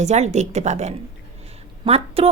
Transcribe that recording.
Result দেখতে পাবেন। মাত্র।